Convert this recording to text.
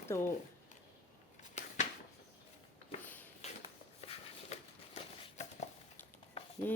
Tuh.